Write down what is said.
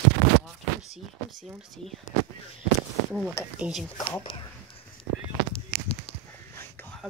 I want to see. I want to see. I want to see. Oh, like an Asian cup. Oh my god.